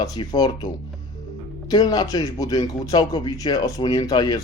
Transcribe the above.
Fortu. Tylna część budynku całkowicie osłonięta jest.